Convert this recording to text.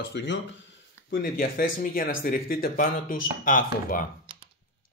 Μπαστούνιων που είναι διαθέσιμοι για να στηριχτείτε πάνω τους άφοβα.